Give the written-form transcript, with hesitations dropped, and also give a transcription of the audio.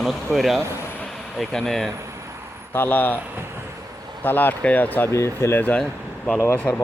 কইরা এখানে তালা তালা আটকাইয়া চাবি ফেলে যায়। ভালোবাসার।